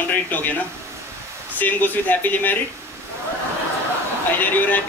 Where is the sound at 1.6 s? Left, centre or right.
Left.